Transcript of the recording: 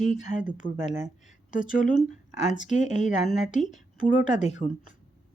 খায় দুপুরবেলায়। তো চলুন আজকে এই রান্নাটি পুরোটা দেখুন।